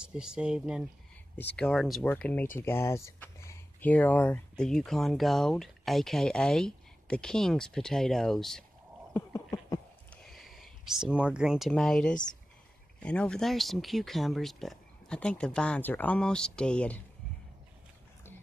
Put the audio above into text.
This evening, this garden's working me too, guys. Here are the Yukon Gold, aka the King's potatoes. Some more green tomatoes. And over there some cucumbers, but I think the vines are almost dead.